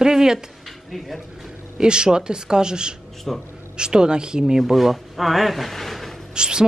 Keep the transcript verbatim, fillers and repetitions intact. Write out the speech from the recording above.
Привет. Привет. И что ты скажешь? Что? Что на химии было? А, это. В